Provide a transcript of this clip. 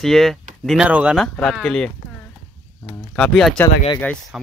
ये डिनर होगा ना रात के लिए? हाँ। काफी अच्छा लगा है गाइस।